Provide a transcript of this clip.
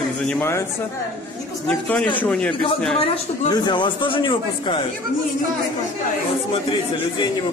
Занимаются. Никто ничего не объясняет. Говорят, что Люди, а вас тоже не выпускают? Не, не выпускают. Вот смотрите, людей не выпускают.